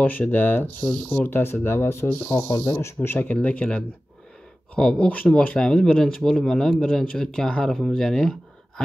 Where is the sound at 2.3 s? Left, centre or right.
Left.